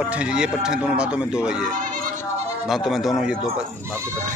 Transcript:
पट्ठे जी, ये पट्ठे दोनों दांतों में दो है, ये दांतों में दोनों, ये दो दांतों पट्ठे।